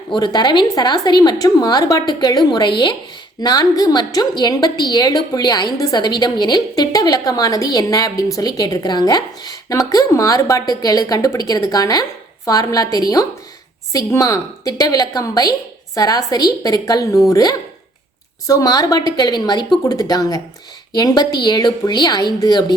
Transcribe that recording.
ஒரு தரவின் சராசரி மற்றும் மாறுபாட்டுக்கெழு முறையே 4 மற்றும் 87.5% எனில் திட்ட விலக்கமானது என்ன அப்படின்னு சொல்லி கேட்டிருக்கிறாங்க. நமக்கு மாறுபாட்டுக்கெழு கண்டுபிடிக்கிறதுக்கான ஃபார்முலா தெரியும். சிக்மா திட்ட விலக்கம் பை சராசரி பெருக்கல் 100. ஸோ மாறுபாட்டுக்கெழுவின் மதிப்பு கொடுத்துட்டாங்க 87.5 அப்படின்னு.